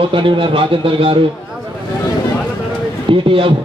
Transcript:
Convener Rajender గారు, TTF.